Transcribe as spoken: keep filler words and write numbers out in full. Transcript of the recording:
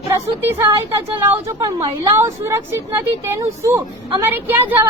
પ્રસૂતિ સહાયતા ચલાવો છો, પણ મહિલાઓ સુરક્ષિત નથી, તેનું શું? અમારે ક્યાં જવા?